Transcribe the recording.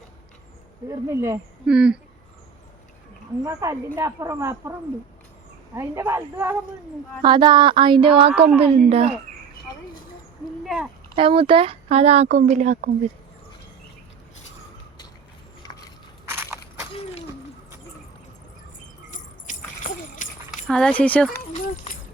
തീർന്നില്ലേ? ഉം. അങ്ങ കല്ലിന്റെ അപ്പുറം അപ്പുറമുണ്ട്. അതിന്റെ വലതു ഭാഗം വീണു. അതാ അതിന്റെ ആ കൊമ്പിലുണ്ടോ? ഇല്ല. ഏ മുത്തേ, അതാ ആ കൊമ്പിൽ, ആ കൊമ്പിൽ. അതാ ശിശു.